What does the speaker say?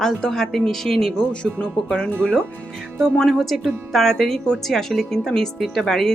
আলতো হাতে মিশিয়ে নিব শুকনো উপকরণগুলো। তো মনে হচ্ছে একটু তাড়াতাড়ি করছি, আসলে কিন্তু আমি স্পিডটা বাড়িয়ে